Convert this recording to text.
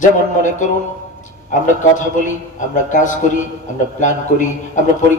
যেমন মনে করুন, আমরা কথা বলি, আমরা কাজ করি, আমরা প্ল্যান করি, আমরা।